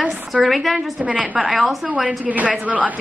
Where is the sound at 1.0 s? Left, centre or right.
Right.